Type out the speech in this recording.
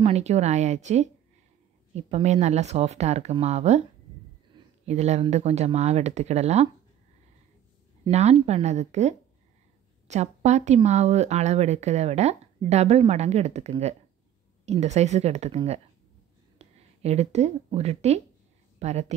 மணிக்கூர் ஆயாச்சு. இப்போமே நல்லா சாஃப்டாக இருக்குது மாவு. இதிலிருந்து கொஞ்சம் மாவு எடுத்துக்கிடலாம். நான் பண்ணதுக்கு சப்பாத்தி மாவு அளவு எடுக்கிறத விட டபுள் மடங்கு எடுத்துக்குங்க. இந்த சைஸுக்கு எடுத்துக்குங்க. எடுத்து உருட்டி பரத்தி.